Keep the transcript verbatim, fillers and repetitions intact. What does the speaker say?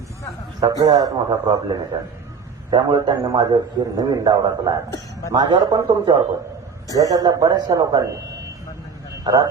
सगळ्यात मोठा प्रॉब्लेम आहे त्यांना. त्यामुळे त्यांनी माझ्यावर नवीन डाव रचला आहे, माझ्यावर पण तुमच्यावर पण. याच्यातल्या बऱ्याचशा लोकांनी.